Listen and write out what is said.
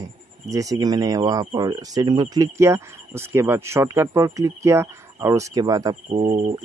जैसे कि मैंने वहाँ पर सेटिंग पर क्लिक किया, उसके बाद शॉर्टकट पर क्लिक किया और उसके बाद आपको।